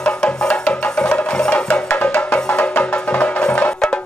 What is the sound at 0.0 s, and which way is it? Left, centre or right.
Music, centre.